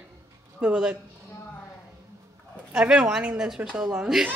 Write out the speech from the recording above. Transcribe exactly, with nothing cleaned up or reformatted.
But look, I've been wanting this for so long.